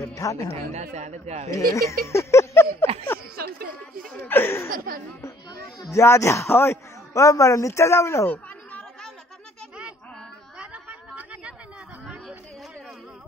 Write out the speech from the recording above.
ठंडा से हालत खराब। जा जा ओए ओए मारे नीचे जाओ ना।